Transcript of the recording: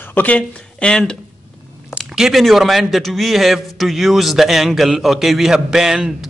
Okay, and keep in your mind that we have to use the angle. Okay, we have bent.